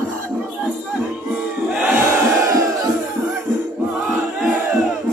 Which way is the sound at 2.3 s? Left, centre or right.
Right.